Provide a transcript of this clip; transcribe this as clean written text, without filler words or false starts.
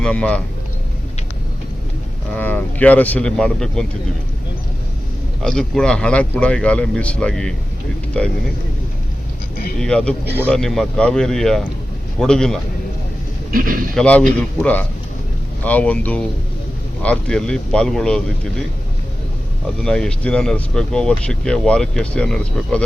ನಮ್ಮ KRS ಅಲ್ಲಿ ಮಾಡಬೇಕು ಅಂತಿದ್ದೀವಿ. ಅದು ಕೂಡ ಹಣ ಕೂಡ ಈಗಾಗಲೇ ಮೀಸಲಾಗಿ ಇಡ್ತಾ ಇದ್ದೀನಿ. ಈಗ ಅದಕ್ಕೂ ಕೂಡ ನಿಮ್ಮ ಕಾವೇರಿಯ ಕೊಡಗಿನ ಕಲಾವಿದರು ಕೂಡ ಆ ಒಂದು ಆರತಿಯಲ್ಲಿ ಪಾಲ್ಗೊಳ್ಳೋ ರೀತಿಯಲ್ಲಿ ಅದನ್ನು ಎಷ್ಟು ದಿನ ನಡೆಸಬೇಕು, ವರ್ಷಕ್ಕೆ ವಾರಕ್ಕೆ ಎಷ್ಟು ದಿನ ನಡೆಸಬೇಕು.